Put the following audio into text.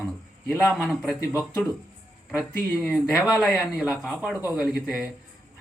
ఇలా మనం ప్రతి భక్తుడు ప్రతి దేవాలయాన్ని ఇలా కాపాడుకోగలిగితే.